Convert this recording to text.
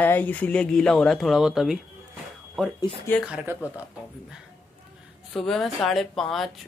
है, इसीलिए गीला हो रहा है थोड़ा बहुत अभी। और इसकी एक हरकत बताता हूँ अभी मैं। सुबह में 5:30।